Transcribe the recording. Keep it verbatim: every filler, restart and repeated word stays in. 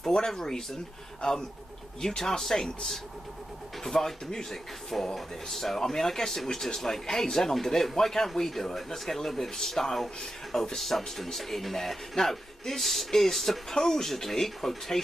For whatever reason, um, Utah Saints provide the music for this. So, I mean, I guess it was just like, hey, Zenon did it, why can't we do it? Let's get a little bit of style over substance in there. Now, this is supposedly, quotation